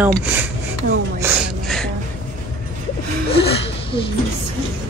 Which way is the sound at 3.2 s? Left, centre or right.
Centre.